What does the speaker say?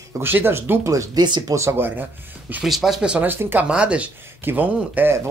Eu gostei das duplas desse poço agora, né? Os principais personagens têm camadas que vão